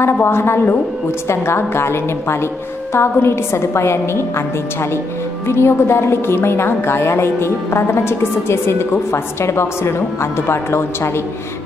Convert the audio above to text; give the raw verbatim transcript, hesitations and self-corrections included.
వాహనాల్లో ఉచితంగా గాలి నింపాలి. తాగునీటి సదుపాయాన్ని అందించాలి. వినియోగదారులకి ఏమైనా గాయాలైతే ప్రథమ చికిత్స చేసేందుకు ఫస్ట్ ఎయిడ్ బాక్సులను అందుబాటులో ఉంచాలి.